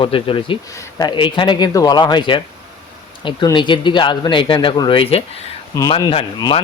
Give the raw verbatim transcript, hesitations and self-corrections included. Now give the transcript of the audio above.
করতে চলেছি। তা এইখানে কিন্তু বলা হয়েছে, একটু নিচের দিকে আসবেন, এখানে দেখুন রয়েছে মানধন। মান।